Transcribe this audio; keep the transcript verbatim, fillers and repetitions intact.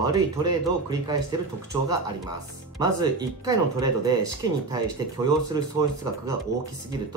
悪いトレードを繰り返している特徴があります。まずいっかいのトレードで資金に対して許容する損失額が大きすぎると。